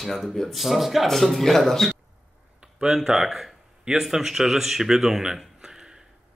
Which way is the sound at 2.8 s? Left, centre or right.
Centre.